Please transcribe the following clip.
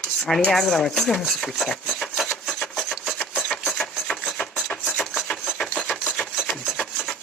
आणि अर्धा वाटी गव्हाचं पीठ टाकलं.